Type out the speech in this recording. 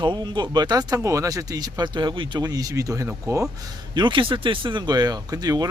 더운 거, 뭐 따뜻한 거 원하실 때 28도 하고 이쪽은 22도 해놓고 이렇게 쓸 때 쓰는 거예요. 근데 요거를.